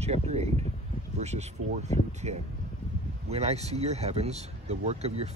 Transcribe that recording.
Chapter 8, verses 4 through 10. When I see your heavens, the work of your